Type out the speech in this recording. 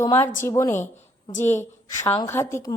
তোমার জীবনে যে সাংঘাতিক।